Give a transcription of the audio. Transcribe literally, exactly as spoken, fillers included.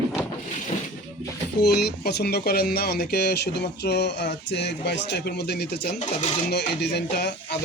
ফুল পছন্দ করেন না অনেকে, শুধুমাত্র চেক বা স্ট্রাইপের মধ্যে নিতে চান, তাদের জন্য এই ডিজাইনটা।